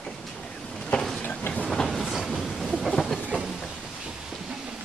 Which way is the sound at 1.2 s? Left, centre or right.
Left.